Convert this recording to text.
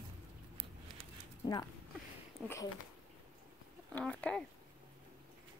No. Okay. Okay.